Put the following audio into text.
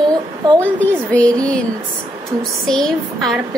So all these variants to save our